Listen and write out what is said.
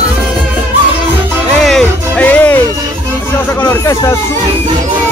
¡Ey! ¡Ey! ¡Ey! Estamos con la orquesta.